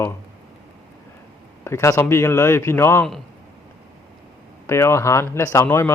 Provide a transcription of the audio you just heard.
ไปฆ่าซอมบี้กันเลยพี่น้อง ไปเอาอาหารและสาวน้อยมา